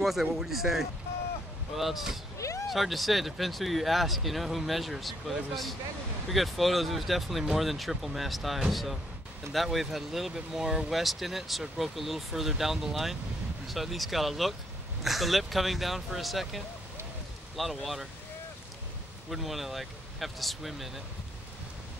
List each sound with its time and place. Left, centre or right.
0.0 s speech: centre
2.3 s a sound: left
2.7 s speech: centre
6.2 s speech: centre
19.3 s speech: centre